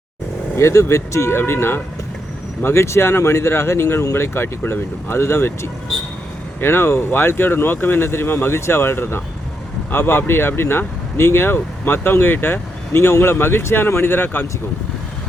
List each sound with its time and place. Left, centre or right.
0.5 s speech: left